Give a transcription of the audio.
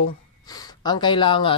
Ang kailangan.